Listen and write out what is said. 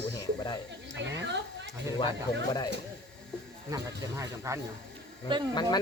แห้งบ่ได้ แม่ หว่านผงบ่ได้ น้ำก็เต็มให้สำคัญอยู่ มัน